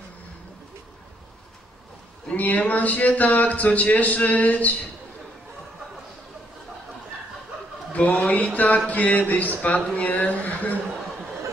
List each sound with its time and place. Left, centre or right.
2.2 s a man's voice: left
7.9 s a man's voice: left